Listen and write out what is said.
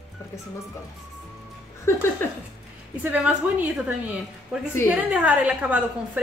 Porque somos golosas. Y se ve más bonito también. Porque si quieren dejar el acabado con